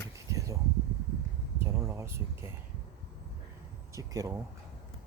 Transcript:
이렇게 계속 잘 올라갈 수 있게 집게로.